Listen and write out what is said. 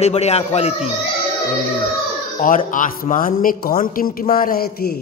बड़े बड़े आंख वाली थी उल्लू। और आसमान में कौन टिमटिमा रहे थे?